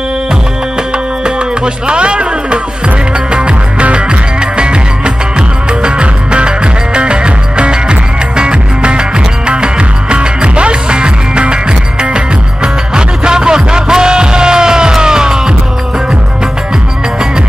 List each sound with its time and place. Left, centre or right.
0.9 s music: right
12.6 s music: right